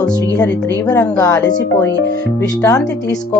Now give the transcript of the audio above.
శ్రీహరి తీవ్రంగా అలసిపోయి విశ్రాంతి తీసుకో.